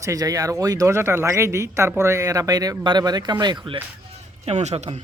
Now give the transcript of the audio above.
যাই আর ওই দরজাটা লাগাই দিই, তারপরে এরা বাইরে বারে বারে কামড়াই খুলে, এমন শয়তান।